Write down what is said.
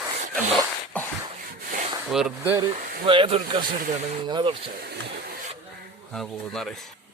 കണ്ടോ, വെറുതെ ഒരു തുണിക്കഷ്ണം എടുത്താണ് ഇങ്ങനെ തുടച്ചാൽ അങ്ങനെ പോകുന്നറിയ.